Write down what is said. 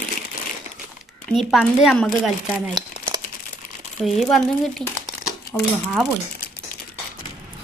ഇനി പന്ത് നമുക്ക് കളിക്കാനായി. ഫ്രീ പന്തും കിട്ടി. അള്ളാ പോയി.